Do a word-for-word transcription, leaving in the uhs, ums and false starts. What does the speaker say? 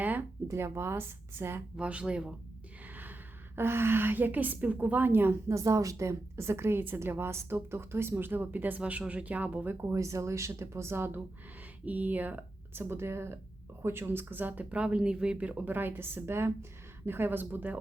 Для вас це важливо. Якесь спілкування назавжди закриється для вас, тобто хтось, можливо, піде з вашого життя, або ви когось залишите позаду. І це буде, хочу вам сказати, правильний вибір. Обирайте себе, нехай вас буде.